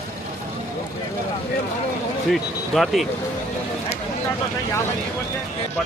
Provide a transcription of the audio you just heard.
Sweet ఘాతి.